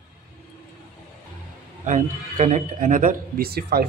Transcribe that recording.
And connect another BC5